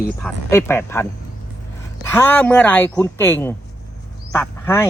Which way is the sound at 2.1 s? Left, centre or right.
Centre.